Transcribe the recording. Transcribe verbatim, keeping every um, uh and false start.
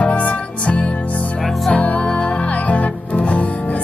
Сходили с ума.